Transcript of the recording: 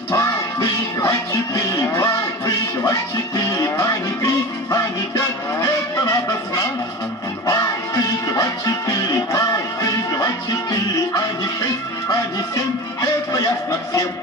Дважды два четыре, дважды два четыре, а не три, а не пять, это надо знать. Дважды два четыре, дважды два четыре, а не шесть, а не семь, это ясно всем.